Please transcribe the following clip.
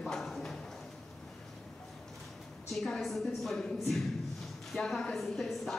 Departe. Cei care sunteți părinți, chiar dacă sunteți.